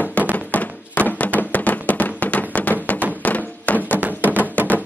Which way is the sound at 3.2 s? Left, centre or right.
Left.